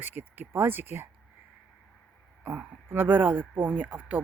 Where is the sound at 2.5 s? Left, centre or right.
Right.